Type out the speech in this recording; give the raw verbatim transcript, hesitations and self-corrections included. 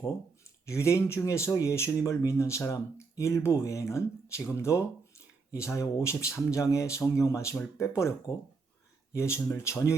유대인 중에서 예수님을 믿는 사람 일부 외에는 지금도 이사야 오십삼 장의 성경 말씀을 빼버렸고 예수님을 전혀